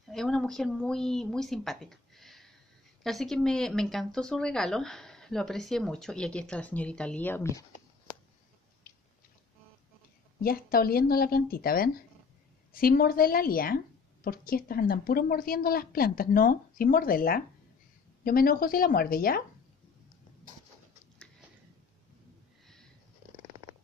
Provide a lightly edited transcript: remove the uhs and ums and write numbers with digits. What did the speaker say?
Es una mujer muy, muy simpática. Así que me encantó su regalo, lo aprecié mucho. Y aquí está la señorita Lía, mira. Ya está oliendo la plantita, ¿ven? Sin morderla, Lía. ¿Por qué estas andan puro mordiendo las plantas? No, sin morderla. Yo me enojo si la muerde, ¿ya?